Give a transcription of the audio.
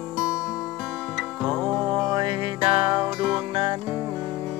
คอยดาวดวงนั้น